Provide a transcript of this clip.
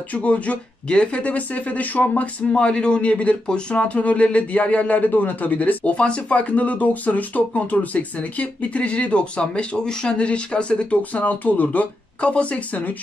Golcü. GF'de ve SF'de şu an maksimum haliyle oynayabilir. Pozisyon antrenörleriyle diğer yerlerde de oynatabiliriz. Ofansif farkındalığı 93, top kontrolü 82, bitiriciliği 95. O güçlendiriciyi çıkarsaydık 96 olurdu. Kafa 83.